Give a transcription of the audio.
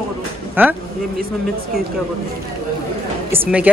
हाँ? ये इसमें मिक्स के क्या करूँ? इसमें क्या?